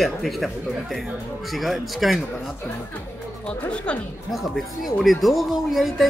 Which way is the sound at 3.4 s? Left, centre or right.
Centre.